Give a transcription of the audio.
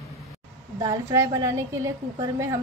दाल fry बनाने के लिए कुकर में हम।